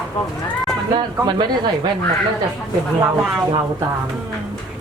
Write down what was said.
มันไม่ได้ใส่แว่นนะน่าจะเป็นเงาเงาตาม